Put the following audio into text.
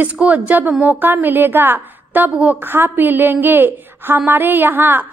जिसको जब मौका मिलेगा तब वो खा पी लेंगे। हमारे यहाँ।